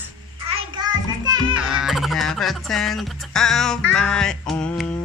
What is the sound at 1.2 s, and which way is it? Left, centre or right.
Music, centre.